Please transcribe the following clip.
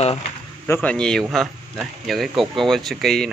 rất là nhiều ha. Đây, những cái cục Kawasaki.